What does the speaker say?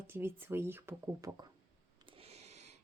Від своїх покупок.